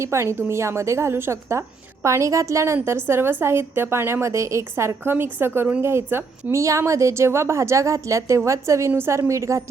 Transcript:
पाणी तुम्ही यामध्ये घालू शकता. पाणी घातल्यानंतर सर्व साहित्य पाण्यामध्ये एकसारखं मिक्स करून घ्यायचं. मी यामध्ये जेव्हा भाज्या घातल्या तेव्हाच चवीनुसार मीठ घातलं.